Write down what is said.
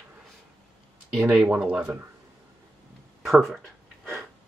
In a 111. Perfect.